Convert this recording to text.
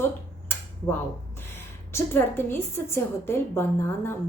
Вау! Четверте місце — це готель Банана.